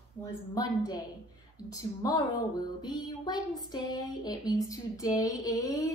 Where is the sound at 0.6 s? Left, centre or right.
Centre.